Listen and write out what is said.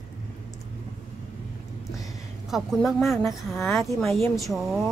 ขอบคุณมากๆนะคะที่มาเยี่ยมช